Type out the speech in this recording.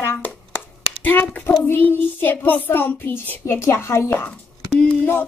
Tak powinniście postąpić. Jak ja, ja. No.